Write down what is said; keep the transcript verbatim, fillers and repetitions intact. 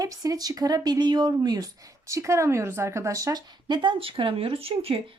Hepsini çıkarabiliyor muyuz? Çıkaramıyoruz arkadaşlar. Neden çıkaramıyoruz? Çünkü